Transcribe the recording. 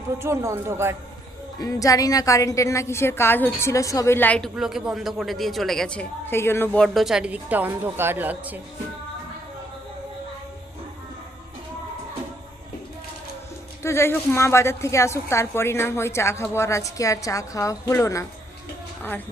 প্রচণ্ড অন্ধকার। জানি না কারেন্টের না কিসের কাজ হচ্ছিল, সবাই লাইটগুলোকে বন্ধ করে দিয়ে চলে গেছে, সেই জন্য বড্ড চারিদিকটা অন্ধকার লাগছে। তো যাই হোক, মা বাজার থেকে আসুক, তারপরই না হয় চা খাবো। আর আজকে আর চা খাওয়া হলো না। আর।